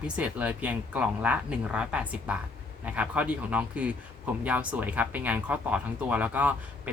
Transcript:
พิเศษเลยเพียงกล่องละ 180 บาทนะครับข้อดีของน้องคือผมยาวสวยครับเป็นงานข้อต่อทั้งตัวแล้วก็เป็น